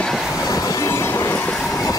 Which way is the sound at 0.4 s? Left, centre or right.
Left.